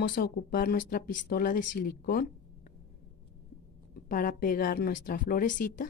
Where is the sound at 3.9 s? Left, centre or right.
Left.